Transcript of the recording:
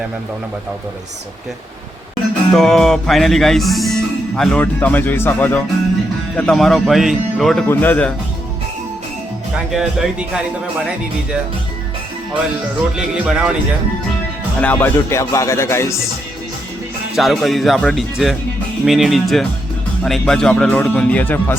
એમ એમ તમને બતાવતો રહીશ. ઓકે, તો ફાઇનલી ગાઈસ, આ લોટ તમે જોઈ શકો છો કે તમારો ભાઈ લોટ ગુંદે છે, કારણ કે દહીં તિખારી તમે બનાવી દીધી છે, હવે રોટલી એકલી બનાવવાની છે. અને આ બાજુ ટેપ વાગે છે ગાઈસ, ચાલુ કરી દીધું આપણે DJ, mini DJ. અને એક બાજુ આપણે લોટ ગુંદીએ છીએ. ફર્સ્ટ.